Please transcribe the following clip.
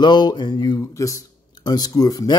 Below, and you just unscrew it from that.